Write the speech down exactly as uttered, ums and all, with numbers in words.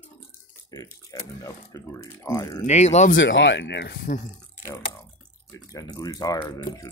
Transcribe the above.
It's ten enough degrees higher. Nate loves it hot in there. Hell no. It's ten degrees higher than it should.